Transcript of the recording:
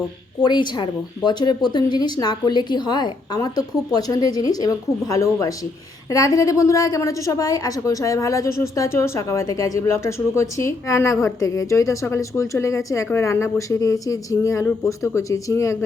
করেই ছাড়বো। বছরের প্রথম জিনিস না করলে কি হয়? আমার তো খুব পছন্দের জিনিস এবং খুব ভালোবাসি। রাধে রাধে বন্ধুরা, কেমন আছো সবাই? আশা করি সবাই ভালো আছো, সুস্থ আছো। সকাল থেকে আজকে ব্লগটা শুরু করছি রান্নাঘর থেকে। জয়িতা সকালে স্কুল চলে গেছে, একেবারে রান্না বসিয়ে দিয়েছি। ঝিঙে আলুর পোস্ত করছি। ঝিঙে একদম।